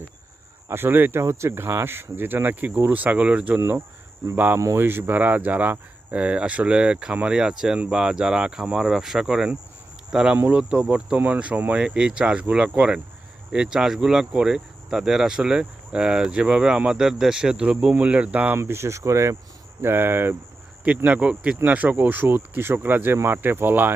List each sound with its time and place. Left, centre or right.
0.7 s speech: right
1.2 s speech: right; by 3.6 s centre
3.6 s speech: right
18.5 s speech: right
19.8 s speech: right
20.8 s speech: right